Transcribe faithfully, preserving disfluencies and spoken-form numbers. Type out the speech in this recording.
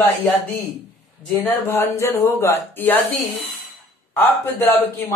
यदि जेनर भंजन होगा यदि अपद्रव्य की।